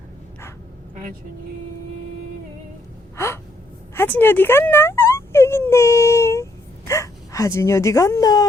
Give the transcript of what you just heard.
하준이. 하준이 어디 갔나? 여기 있네. 하준이 어디 갔나?